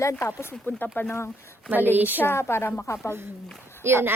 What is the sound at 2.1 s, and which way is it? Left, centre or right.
Speech, left.